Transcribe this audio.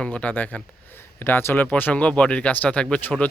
প্রসঙ্গটা দেখেন, এটা আঁচলের প্রসঙ্গ, বডির কাজটা থাকবে ছোট।